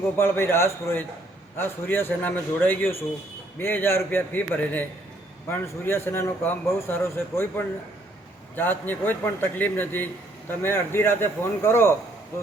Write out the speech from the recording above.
ગોપાલભાઈ રાજપુરોહિત, આ સૂર્ય સેનામાં જોડાઈ ગયો છું 2000 રૂપિયા ફી ભરીને. પણ સૂર્ય સેનાનું કામ બહુ સારું છે. કોઈ પણ જાતની કોઈ પણ તકલીફ નથી. તમે અડધી રાતે ફોન કરો.